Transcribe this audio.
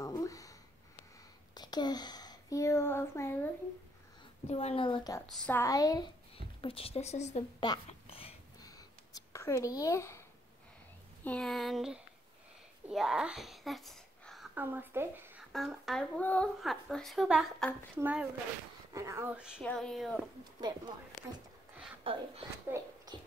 Take a view of my living. Do you want to look outside? Which this is the back. It's pretty. And yeah, that's almost it. Let's go back up to my room and I'll show you a bit more. Oh, wait, okay.